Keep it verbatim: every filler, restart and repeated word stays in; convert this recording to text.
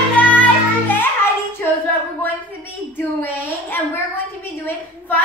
Guys, today Heidi chose what we're going to be doing, and we're going to be doing five.